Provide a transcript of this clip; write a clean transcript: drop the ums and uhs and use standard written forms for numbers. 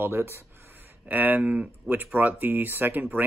It, and which brought the second